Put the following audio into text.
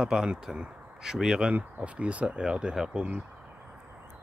Trabanten schwirren auf dieser Erde herum.